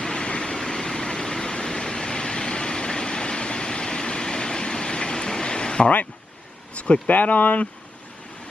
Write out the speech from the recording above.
All right, let's click that on.